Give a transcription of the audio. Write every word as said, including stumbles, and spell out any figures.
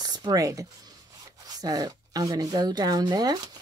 spread. So I'm going to go down there.